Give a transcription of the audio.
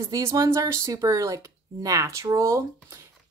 These ones are super like natural,